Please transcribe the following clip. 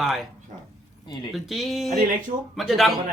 าย ครับ นี่เหล็ก จี๊ อันนี้เหล็กชุบ มันจะดัง